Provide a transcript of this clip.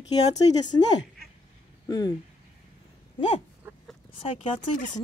近暑いですね。うん。ね。最近暑いですね。